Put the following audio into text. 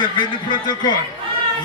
Protocol.